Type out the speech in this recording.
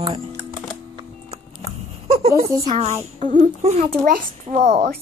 This is how I had West Wars.